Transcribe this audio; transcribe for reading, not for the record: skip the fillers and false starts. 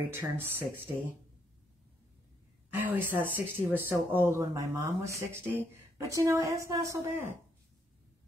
Turned 60. I always thought 60 was so old when my mom was 60, but you know, it's not so bad.